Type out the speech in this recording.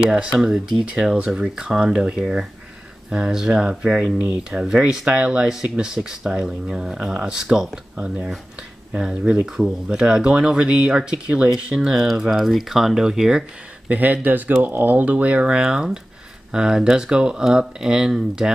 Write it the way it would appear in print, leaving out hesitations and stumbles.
Some of the details of Recondo here. It's very neat. Very stylized Sigma 6 styling, sculpt on there. Really cool. But going over the articulation of Recondo here, the head does go all the way around. Does go up and down.